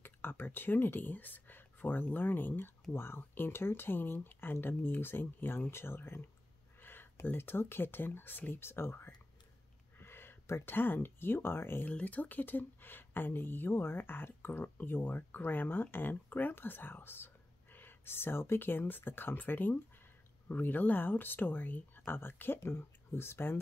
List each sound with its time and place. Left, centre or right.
0.0 s speech: left
11.9 s speech: left